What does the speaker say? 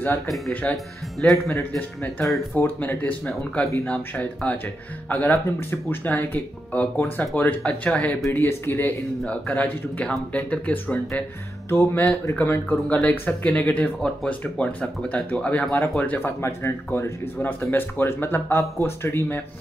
इंतज़ार करेंगे, शायद late merit list में, third fourth merit list में उनका भी नाम शायद आ जाए। अगर आपने मुझसे पूछना है कि कौन सा कॉलेज अच्छा है बीडीएस के लिए इन कराची, चूँकि हम डेंटल के स्टूडेंट हैं, तो मैं रिकमेंड करूंगा, लाइक सबके नेगेटिव और पॉजिटिव पॉइंट्स आपको बताते हो। अभी हमारा कॉलेज है Fatima general college, is one of the best college। मतलब आपको स्टडी में।